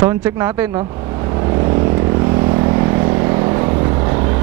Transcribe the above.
Sound check natin, no?